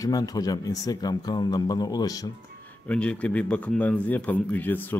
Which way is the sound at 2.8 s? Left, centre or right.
Centre.